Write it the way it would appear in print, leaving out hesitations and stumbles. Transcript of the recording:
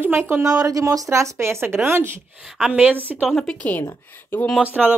Mas quando na hora de mostrar as peças grandes, a mesa se torna pequena. Eu vou mostrar.